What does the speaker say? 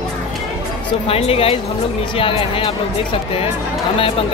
So finally guys हम लोग नीचे आ गए हैं, आप लोग देख सकते हैं। हम हैं पंकज।